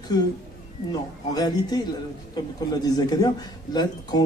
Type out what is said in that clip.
Que non, en réalité, comme l'a dit Zakaria, quand